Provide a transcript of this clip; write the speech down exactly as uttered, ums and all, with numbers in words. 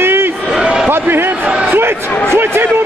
Pop your hips. Switch. Switch into him.